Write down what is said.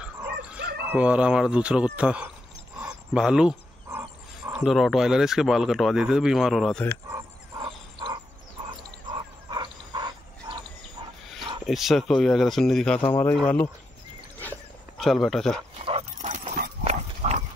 वो आ रहा हमारा दूसरा कुत्ता भालू, जो रॉटवाइलर है, इसके बाल कटवा दिए थे, बीमार हो रहा था। इससे कोई एग्रेशन नहीं दिखाता हमारा ये भालू। चल बेटा चल।